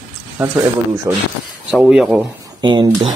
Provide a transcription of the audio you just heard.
Stands for evolution. Sa kuya ko. And